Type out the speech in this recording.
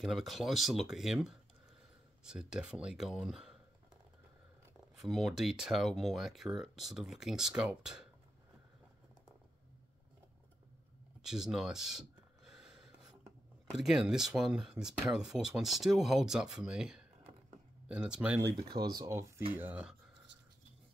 You can have a closer look at him. So definitely gone for more detail, more accurate sort of looking sculpt, which is nice. But again, this one, this Power of the Force one, still holds up for me, and it's mainly because of the